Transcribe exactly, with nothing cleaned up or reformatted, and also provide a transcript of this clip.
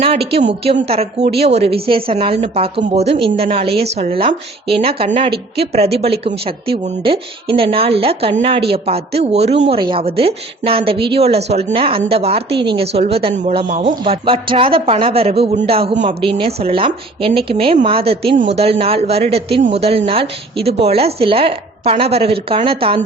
கண்ணாடிக்கு முக்கியம் தரக்கூடிய ஒரு விசேஷ நாள்னு பார்க்கும்போதும் இந்த நாளையே சொல்லலாம். ஏன்னா கண்ணாடிக்கு பிரதிபலிக்கும் சக்தி உண்டு. இந்த நாளில் கண்ணாடியை பார்த்து ஒரு முறையாவது நான் அந்த வீடியோவில் சொன்ன அந்த வார்த்தையை நீங்கள் சொல்வதன் மூலமாகவும் வற்றாத பணவரவு உண்டாகும் அப்படின்னே சொல்லலாம். என்றைக்குமே மாதத்தின் முதல் நாள், வருடத்தின் முதல் நாள், இதுபோல் சில பணவரவிற்கான தாந்திரிக.